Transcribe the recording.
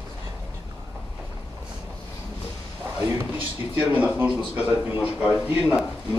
О юридических терминах нужно сказать немножко отдельно. И